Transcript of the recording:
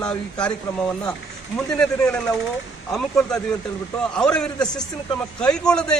ನಾವು ಈ ಕಾರ್ಯಕ್ರಮವನ್ನ ಮುಂದಿನ ದಿನಗಳಲ್ಲಿ ನಾವು ಹಮ್ಮಿಕೊಳ್ತಾ ಇದೀವಿ ಅಂತ ಹೇಳ್ಬಿಟ್ಟು, ಅವರ ವಿರುದ್ಧ ಶಿಸ್ತಿನ ಕ್ರಮ ಕೈಗೊಳ್ಳದೆ.